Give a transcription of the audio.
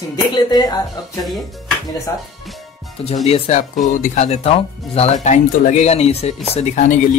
देख लेते हैं। अब चलिए मेरे साथ, तो जल्दी से आपको दिखा देता हूँ, ज़्यादा टाइम तो लगेगा नहीं इससे दिखाने के लिए।